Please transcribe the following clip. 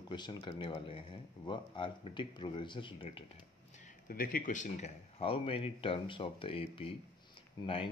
Question करने वाले हैं वह अरिथमेटिक प्रोग्रेशन से रिलेटेड है। तो देखिए क्वेश्चन क्या है, how many terms of the AP 9।